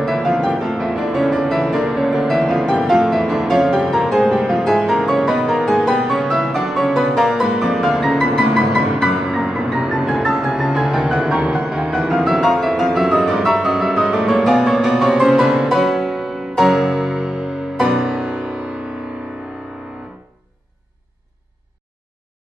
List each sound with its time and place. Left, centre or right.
0.0 s music: centre
0.4 s music: centre
0.7 s music: centre
7.3 s music: centre
8.5 s music: centre
9.0 s music: centre
10.0 s music: centre
10.5 s music: centre
11.4 s music: right
12.4 s music: centre
15.7 s music: centre
18.3 s music: right